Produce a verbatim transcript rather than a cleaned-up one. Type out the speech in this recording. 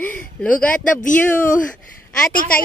Look at the view. Ate, kaya.